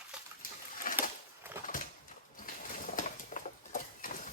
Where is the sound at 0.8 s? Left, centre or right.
Left.